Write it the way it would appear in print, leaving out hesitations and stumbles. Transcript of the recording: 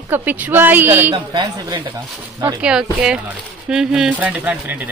Pichwai. Fancy print. Okay. Different different print ಇದೆ.